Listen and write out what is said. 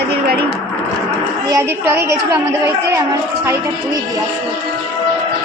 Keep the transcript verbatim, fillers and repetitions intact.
রিয়াদির বাড়ি। রিয়াদি একটু আগে গেছিলো আমাদের বাড়িতে, আমার শাড়িটা পরিয়ে দিয়ে আসলো।